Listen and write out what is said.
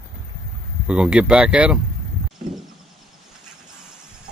We're going to get back at them.